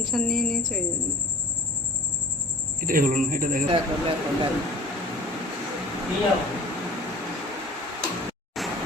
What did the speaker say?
Tension নিয়ে নিয়েছে ওই জন্য। এটাই হলো না, এটা দেখা। দেখো দেখো দেখো।